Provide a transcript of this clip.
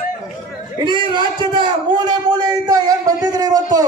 ಇಡೀ ರಾಜ್ಯದ ಮೂಲೆ ಮೂಲೆಯಿಂದ ಏನ್ ಬಂದಿದ್ರಿ ಇವತ್ತು.